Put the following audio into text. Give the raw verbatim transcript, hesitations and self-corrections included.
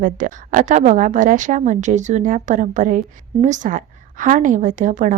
आता बघा, बऱ्याचशा म्हणजे जुन्या परंपरेनुसार हा नैवेद्य बनव.